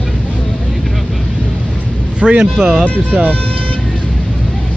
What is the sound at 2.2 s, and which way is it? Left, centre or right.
Speech, right.